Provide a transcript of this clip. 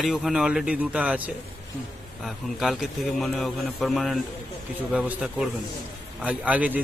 গাড়ি ওখানে অলরেডি দুটা আছে। এখন কালকে থেকে মনে হয় ওখানে পার্মানেন্ট কিছু ব্যবস্থা করবেন। আগে যে।